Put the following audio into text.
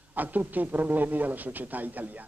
A tutti i problemi della società italiana.